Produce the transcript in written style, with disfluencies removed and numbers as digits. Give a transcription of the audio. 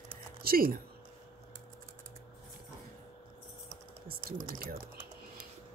Gina. Let's do it together.